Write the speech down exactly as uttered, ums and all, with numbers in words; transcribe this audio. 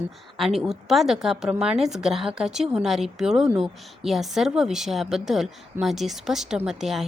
आणि उत्पादकाप्रमाणेच ग्राहकाची होणारी पिळवणूक या सर्व विषयाबद्दल माझी स्पष्ट मते आहेत.